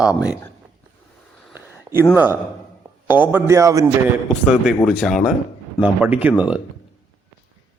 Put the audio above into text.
ആമേൻ. ഇന്ന് ഓബദ്യാവിന്റെ പുസ്തകത്തെക്കുറിച്ചാണ് നാം പഠിക്കുന്നത്.